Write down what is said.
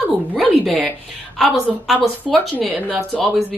Really bad. I was fortunate enough to always be